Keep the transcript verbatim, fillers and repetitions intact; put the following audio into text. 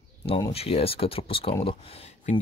No, non ci riesco, è troppo scomodo. Quindi